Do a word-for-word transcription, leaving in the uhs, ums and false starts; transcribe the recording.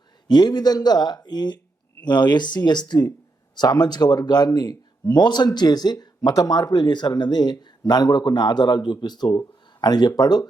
ఏ విధంగా ఈ SC ST సామాజిక వర్గాన్ని మోసం చేసి మత మార్పిడి చేశారనేది దాన్ని కూడా కొన్ని ఆధారాలు చూపిస్తూ అని చెప్పాడు.